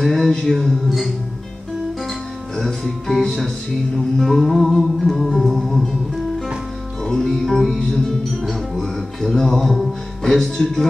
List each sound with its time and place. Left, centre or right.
0.0 s music: centre
7.0 s music: centre
7.2 s music: centre
7.8 s music: centre